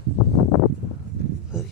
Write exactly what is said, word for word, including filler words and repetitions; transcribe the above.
Look.